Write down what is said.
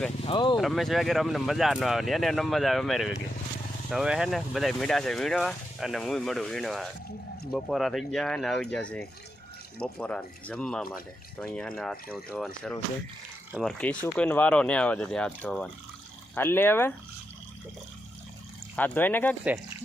રમેશ વગેરે અમને મજા ન આવે ને એને ન મજા આવે અમારે વગેરે. તો હવે હે ને બધા મીડા છે વીણવા અને હું મળું વીણવા. બપોરા થઈ ગયા ને આવી ગયા છે બપોરા જમવા માટે. તો અહીંયા ને હાથને એવું ધોવાનું શરૂ છે. તમારે કીશું કોઈને વારો નહીં આવે દે હાથ ધોવાનો. હાલ લે હવે હાથ ધોઈને કાંક તે.